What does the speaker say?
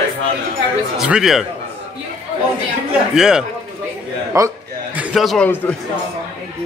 It's video. Yeah. Oh, that's what I was doing.